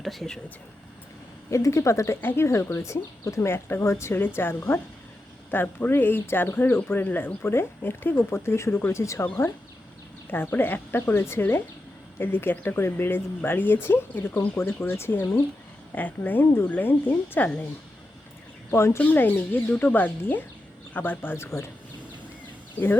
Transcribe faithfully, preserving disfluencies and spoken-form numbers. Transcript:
শেষ হয়েছে। এদিকে পাতাটা একইভাবে করেছি, প্রথমে একটা ঘর ছেড়ে চার ঘর, তারপরে এই চার ঘরের উপরে উপরে ঠিক উপর থেকে শুরু করেছি ছ ঘর, তারপরে একটা করে ছেড়ে এদিকে একটা করে বেড়ে বাড়িয়েছি। এরকম করে করেছি আমি এক লাইন, দু লাইন, তিন, চার লাইন। পঞ্চম লাইনে গিয়ে দুটো বাদ দিয়ে আবার পাঁচ ঘর। এভাবে।